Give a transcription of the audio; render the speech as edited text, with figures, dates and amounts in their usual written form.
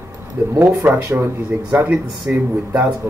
The mole fraction is exactly the same with that of